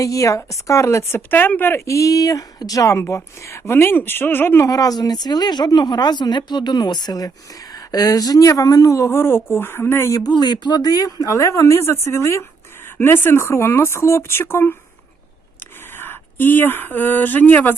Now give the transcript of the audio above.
Є Scarlet September і Джамбо. Вони жодного разу не цвіли, жодного разу не плодоносили. Женева минулого року, в неї були плоди, але вони зацвіли несинхронно з хлопчиком. І Женева.